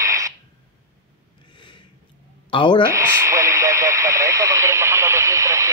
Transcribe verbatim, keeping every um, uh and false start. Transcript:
Ahora... Vueling dos dos cuatro Eco, continúen bajando a dos mil trescientos.